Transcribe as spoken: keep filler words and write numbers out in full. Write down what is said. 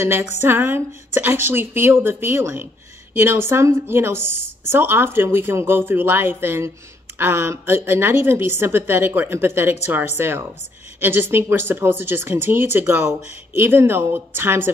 The next time to actually feel the feeling. You know, some, you know, so often we can go through life and um, uh, not even be sympathetic or empathetic to ourselves and just think we're supposed to just continue to go, even though times have